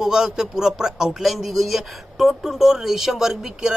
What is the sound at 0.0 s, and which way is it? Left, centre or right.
Speech, centre.